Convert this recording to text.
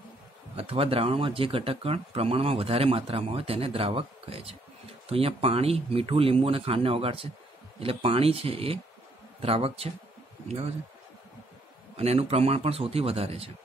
અથવા દ્રાવણમાં જે ઘટક કણ પ્રમાણમાં વધારે માત્રામાં હોય તેને દ્રાવક કહે છે. તો અહીંયા પાણી, મીઠું, લીંબુ અને ખાંડને ઓગાળશે, એટલે પાણી છે એ દ્રાવક છે, બરાબર છે, અને એનું પ્રમાણ પણ સૌથી વધારે છે.